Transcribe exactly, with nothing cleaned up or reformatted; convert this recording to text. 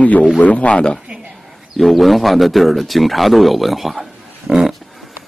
有文化的，有文化的地儿的警察都有文化，嗯。